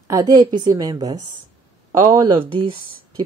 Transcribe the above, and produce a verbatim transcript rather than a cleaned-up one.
Are they A P C members? All of these people.